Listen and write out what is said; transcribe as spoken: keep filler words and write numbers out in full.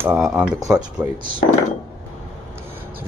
uh, on the clutch plates. So if